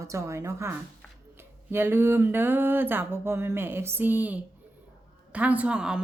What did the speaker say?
จอยเนาะค่ะ อย่าลืมเด้อจากพ่อพ่อแม่แม่ FC ทางช่องเอา